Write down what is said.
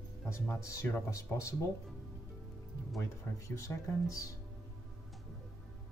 As much syrup as possible. Wait for a few seconds.